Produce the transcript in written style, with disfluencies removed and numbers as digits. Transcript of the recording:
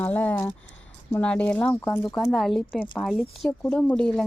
முன்னாடியெல்லாம் உட்காந்து உட்காந்து அழிப்பேன். இப்போ அழிக்க கூட முடியல.